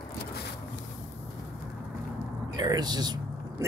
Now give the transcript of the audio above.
There is just.